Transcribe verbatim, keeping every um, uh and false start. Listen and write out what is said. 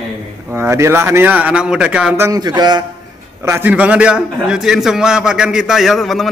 Wah, dialah nih ya, anak muda ganteng juga rajin banget ya nyuciin semua pakaian kita ya teman-teman.